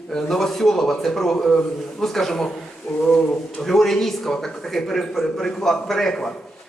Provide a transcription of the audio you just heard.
Новосьолова, це про, ну скажімо, Григорія Ніського, такий переклад.